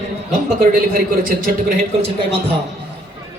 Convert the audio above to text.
লম্বা করে ডেলিভারি করেছেন, ছোট্ট করে হেড করেছেন গাইবান্ধা।